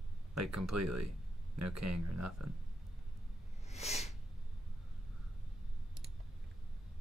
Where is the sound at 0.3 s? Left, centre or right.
Right.